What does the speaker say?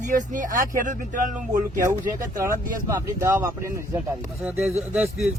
દિવસની આ ખેડૂત મિત્રનું બોલું કહેવું છે કે 3 જ દિવસમાં આપણી દવા વાપરીને રિઝલ્ટ આવી. પછી 10 દિવસ.